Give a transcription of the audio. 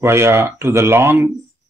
via to the long